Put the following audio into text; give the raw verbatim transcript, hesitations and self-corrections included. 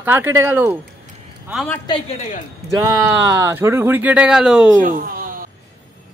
কার কেটে গেল? আমারটাই কেটে গেল। যা, সরুর ঘুড়ি কেটে গেল।